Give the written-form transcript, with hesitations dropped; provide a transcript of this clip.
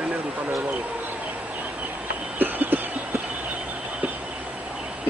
نطلع.